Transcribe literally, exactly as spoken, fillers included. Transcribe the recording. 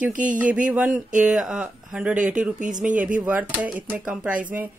क्योंकि ये भी one hundred eighty rupees में ये भी वर्थ है, इतने कम प्राइस में।